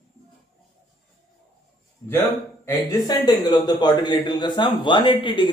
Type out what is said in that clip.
जब adjacent angle of the quadrilateral का सम 180 degree.